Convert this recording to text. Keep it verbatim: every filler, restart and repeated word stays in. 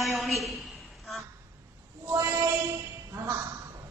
要用力啊，推，很好。